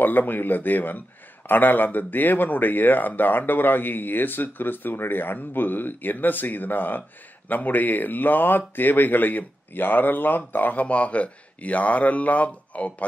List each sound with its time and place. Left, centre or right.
0.0 s speech: left